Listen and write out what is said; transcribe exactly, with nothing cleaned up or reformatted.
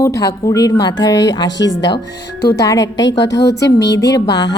ঠাকুরের মাথায় আশিস দাও? তো তার একটাই কথা হচ্ছে মেয়েদের বাঁ।